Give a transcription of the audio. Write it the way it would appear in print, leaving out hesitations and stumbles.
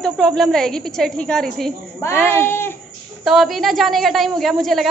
तो प्रॉब्लम रहेगी, पीछे ठीक आ रही थी। बाय। तो अभी ना जाने का टाइम हो गया, मुझे लगा।